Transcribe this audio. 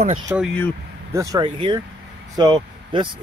Want to show you this right here. So this